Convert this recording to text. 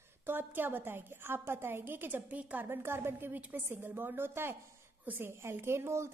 तो आप क्या बताएंगे? आप बताएंगे कि जब भी कार्बन कार्बन के बीच में सिंगल बॉन्ड होता है उसे एल्केन बोलते।